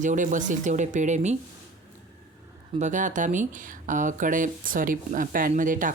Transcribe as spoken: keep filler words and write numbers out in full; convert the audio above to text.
जेवढे बसेल तेवढे पेढे मी बघा आता मी कडे सॉरी पॅनमध्ये टाक.